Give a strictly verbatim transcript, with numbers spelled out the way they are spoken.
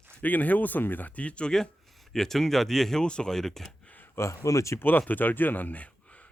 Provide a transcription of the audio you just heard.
여기는 해우소입니다. 뒤쪽에 예, 정자 뒤에 해우소가 이렇게 어, 어느 집보다 더 잘 지어놨네요.